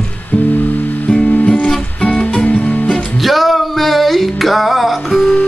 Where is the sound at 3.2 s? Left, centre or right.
Centre.